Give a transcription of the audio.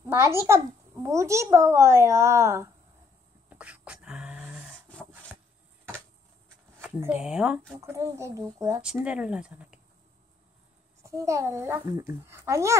마리가 물이 먹어요. 그렇구나. 근데요? 그런데 누구야? 신데렐라잖아. 신데렐라? 응, 응. 아니야.